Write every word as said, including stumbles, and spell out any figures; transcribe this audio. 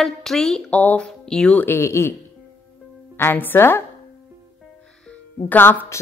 Tree of U A E. Answer, Ghaf.